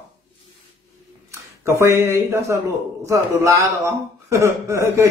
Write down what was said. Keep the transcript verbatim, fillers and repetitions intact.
កាហ្វេអីដល់សលក់សដុល្លារទាំងអស់។ គឺ